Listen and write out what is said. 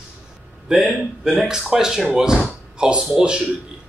Then the next question was, how small should it be?